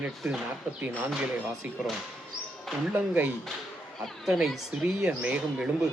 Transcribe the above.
18:44 வாசிக்கிறோம். உள்ளங்கை அத்தனை சிறிய மேகம்.